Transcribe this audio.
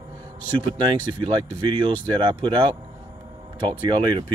Super thanks if you like the videos that I put out. Talk to y'all later. Peace.